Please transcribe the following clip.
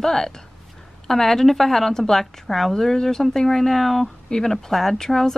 But imagine if I had on some black trousers or something right now, even a plaid trouser.